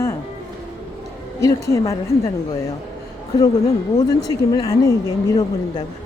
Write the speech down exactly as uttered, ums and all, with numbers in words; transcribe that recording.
이렇게 말을 한다는 거예요. 그러고는 모든 책임을 아내에게 밀어버린다고.